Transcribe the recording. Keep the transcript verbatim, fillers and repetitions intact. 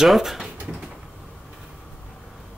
Job.